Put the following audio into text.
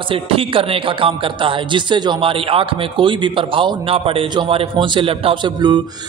से ठीक करने का काम करता है, जिससे जो हमारी आँख में कोई भी प्रभाव ना पड़े। जो हमारे फ़ोन से, लैपटॉप से ब्लू।